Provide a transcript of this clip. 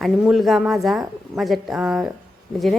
आणि मुलगा माझा माझ्या म्हणजे नाही.